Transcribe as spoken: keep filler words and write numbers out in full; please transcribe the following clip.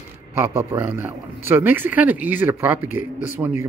pop up around that one. So it makes it kind of easy to propagate. This one you can